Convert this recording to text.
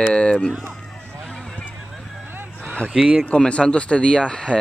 Aquí comenzando este día.